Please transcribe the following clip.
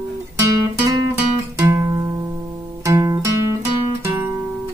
(no speech)